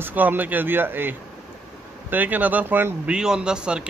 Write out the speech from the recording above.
इसको हमने कह दिया A। Take another point B on the circle।